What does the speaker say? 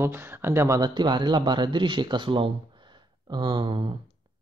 Andiamo ad attivare la barra di ricerca sulla home.